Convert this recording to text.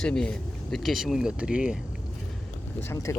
쌤이 늦게 심은 것들이 그 상태가.